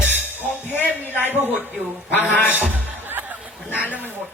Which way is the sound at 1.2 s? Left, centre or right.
Right.